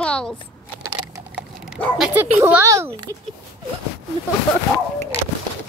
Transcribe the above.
Balls. I said close. No.